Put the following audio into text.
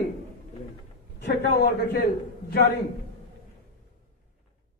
छठा ओवर का खेल जारी।